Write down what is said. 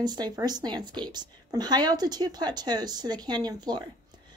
Diverse landscapes, from high-altitude plateaus to the canyon floor.